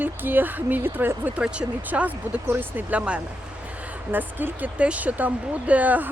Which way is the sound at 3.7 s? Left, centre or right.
Right.